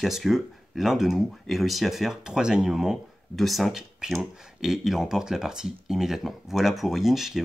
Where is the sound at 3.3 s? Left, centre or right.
Centre.